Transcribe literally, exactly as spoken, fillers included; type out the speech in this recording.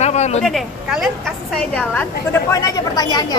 Udah deh, kalian kasih saya jalan, to the point aja pertanyaannya.